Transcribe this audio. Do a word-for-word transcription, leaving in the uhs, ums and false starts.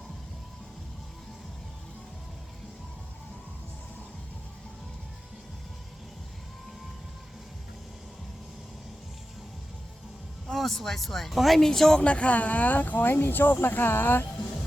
โอ้สวยสวยขอให้มีโชคนะคะ ขอให้มีโชคนะคะ